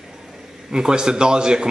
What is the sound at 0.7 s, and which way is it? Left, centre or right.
Speech, centre.